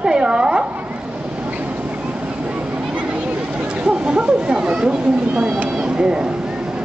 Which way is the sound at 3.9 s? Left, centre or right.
Right.